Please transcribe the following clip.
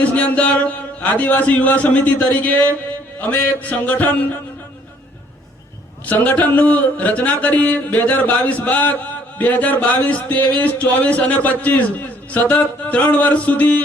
ની અંદર આદિવાસી યુવા સમિતિ તરીકે અમે એક સંગઠનનું રચના કરી. 2022 બાદ 2022, 23, 24 અને 25 સતત 3 વર્ષ સુધી.